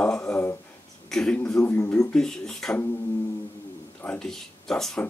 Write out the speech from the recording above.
Gering so wie möglich. Ich kann eigentlich das von